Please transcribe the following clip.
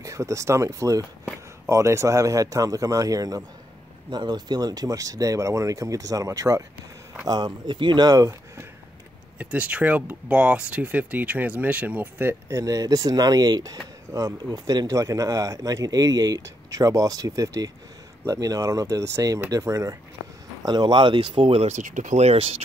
With the stomach flu all day, so I haven't had time to come out here, and I'm not really feeling it too much today, but I wanted to come get this out of my truck. If you know if this Trailboss 250 transmission will fit in this is 98, it will fit into like a 1988 Trail Boss 250. Let me know. I don't know if they're the same or different, or I know a lot of these four-wheelers, the Polaris